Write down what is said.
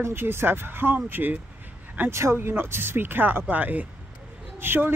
Challenges have harmed you and tell you not to speak out about it. Surely.